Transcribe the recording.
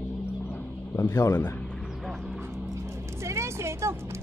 蛮漂亮的。随便选一栋。